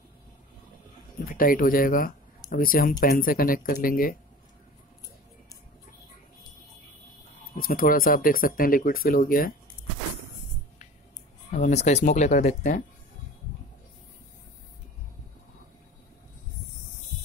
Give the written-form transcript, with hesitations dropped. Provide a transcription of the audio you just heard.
फिर टाइट हो जाएगा। अब इसे हम पेन से कनेक्ट कर लेंगे। इसमें थोड़ा सा आप देख सकते हैं लिक्विड फिल हो गया है। अब हम इसका स्मोक लेकर देखते हैं।